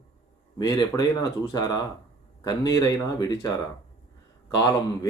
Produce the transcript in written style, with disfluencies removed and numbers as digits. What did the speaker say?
మీరెప్పుడైనా చూశారా? కన్నీరైనా విడిచారా? కాలం.